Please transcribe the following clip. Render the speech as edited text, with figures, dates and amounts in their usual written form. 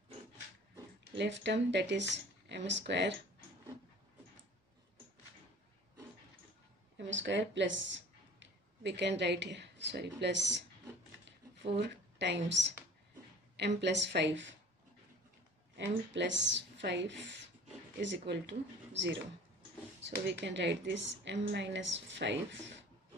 Left term, that is m square plus, we can write here, sorry, plus 4 times m plus 5, m plus 5 is equal to 0. So we can write this m minus 5.